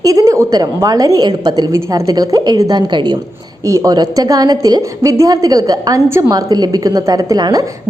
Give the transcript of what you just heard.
ഇതിന്റെ ഉത്തരം വളരെ എളുപ്പത്തിൽ വിദ്യാർത്ഥികൾക്ക് എഴുതാൻ കഴിയും. ഈ ഒരൊറ്റ ഗാനത്തിൽ വിദ്യാർത്ഥികൾക്ക് 5 മാർക്ക് ലഭിക്കുന്ന തരത്തിലാണ്.